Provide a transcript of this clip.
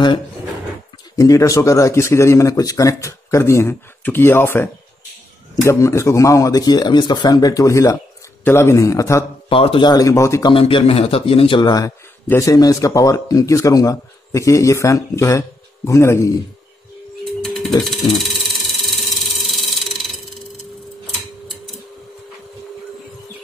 है indicator show कर रहा है कि इसके जरिए मैंने कुछ कनेक्ट कर दिए हैं। चूंकि ये ऑफ है, जब मैं इसको घुमाऊंगा देखिए अभी इसका फैन ब्लेड केवल हिला, चला भी नहीं, अर्थात पावर तो जा रहा है लेकिन बहुत ही कम एम्पियर में है, अर्थात ये नहीं चल रहा है। जैसे ही मैं इसका पावर इंक्रीज करूंगा देखिए ये फैन जो है घूमने लगेगी, देख सकते हैं।